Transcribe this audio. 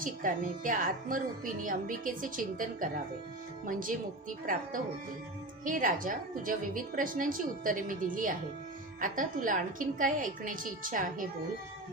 चित्ताने त्या आत्मरूपिणी अंबिकेचे चिंतन करावे, म्हणजे मुक्ती प्राप्त होते. हे राजा, तुझ्या विविध प्रश्नांची उत्तरे मी दिली आहेत. आता तुला आणखीन काय ऐकण्याची इच्छा आहे, बोल.